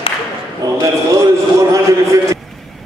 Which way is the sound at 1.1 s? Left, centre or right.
Right.